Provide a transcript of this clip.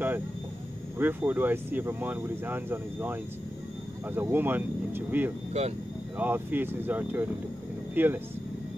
Child. Wherefore do I see every man with his hands on his loins, as a woman in travail? Con. And all faces are turned into paleness.